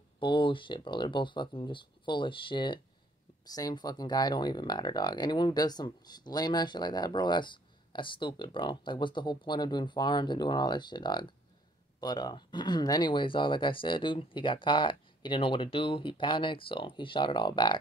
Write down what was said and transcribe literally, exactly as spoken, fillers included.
Bullshit, bro. They're both fucking just full of shit. Same fucking guy, don't even matter, dog. Anyone who does some lame ass shit like that, bro, that's, that's stupid, bro. Like, what's the whole point of doing farms and doing all that shit, dog? But, uh, anyways, dog, like I said, dude, he got caught. He didn't know what to do. He panicked, so he shot it all back.